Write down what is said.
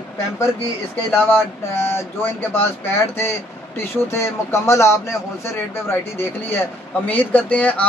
Pamper की, इसके अलावा जो इनके पास पैड थे, टिश्यू थे, मुकम्मल आपने होलसेल रेट पे वैरायटी देख ली है। उम्मीद करते हैं।